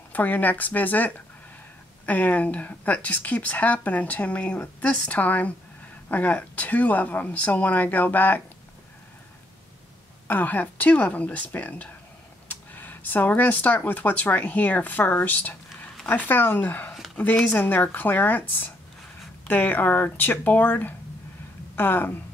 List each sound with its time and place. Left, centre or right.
0.1 s speech: left
10.2 s speech: left
16.9 s a sound: centre
17.5 s speech: left